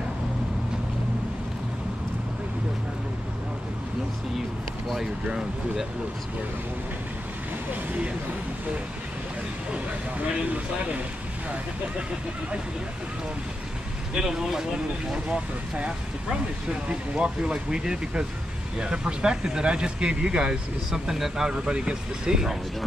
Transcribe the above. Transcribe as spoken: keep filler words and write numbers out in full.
I think he does have many because I don't think he See you fly your drone through that little square. Yeah. Right into the side of it. I suggested to him It'll like a little boardwalk or a path. The problem is so that people can walk through like we did, because Yeah. the perspective that I just gave you guys is something that not everybody gets to see.